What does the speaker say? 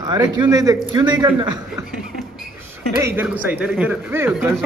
अरे क्यों नहीं देख, क्यों नहीं करना? ए इधर घुसा, इधर इधर।